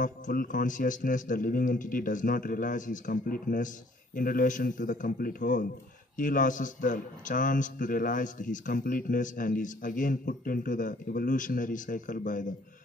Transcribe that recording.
Of full consciousness, the living entity does not realize his completeness in relation to the complete whole. He loses the chance to realize his completeness and is again put into the evolutionary cycle by the